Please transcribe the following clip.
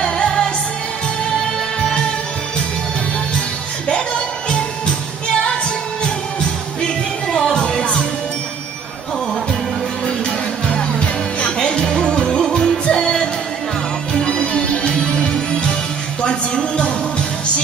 心，欲论金也亲像你我袂清，好缘缘情，断情路。